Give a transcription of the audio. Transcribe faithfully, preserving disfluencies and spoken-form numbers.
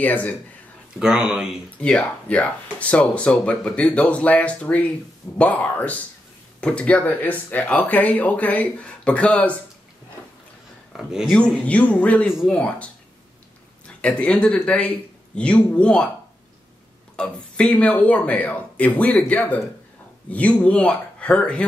Hasn't grown on you. Yeah, yeah. So, so, but, but those last three bars put together, it's okay, okay, because you, you really want, at the end of the day, you want a female or male. If we together, you want her, him.